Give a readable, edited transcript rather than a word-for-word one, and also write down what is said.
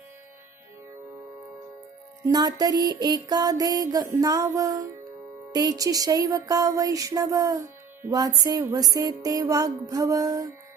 नातरी एकादे नाव, तेची शैव का वैष्णव, वाचे वसे ते वाग्भव.